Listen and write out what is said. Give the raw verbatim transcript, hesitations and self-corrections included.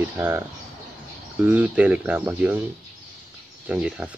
ថាគឺ Telegram របស់យើងចង់និយាយថា។